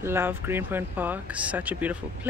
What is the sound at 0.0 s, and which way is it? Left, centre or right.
Speech, centre.